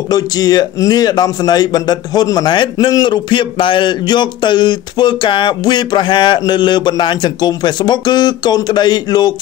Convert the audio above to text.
ដូចជានាយឧត្តមសេនីយ៍បណ្ឌិតហ៊ុនម៉ាណែត និងរូបភាពដែលយកទៅធ្វើការវាយប្រហារនៅលើបណ្ដាញសង្គម Facebook គឺកូនក្តីលោក។